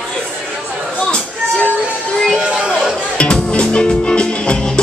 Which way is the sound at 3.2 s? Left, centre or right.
Left.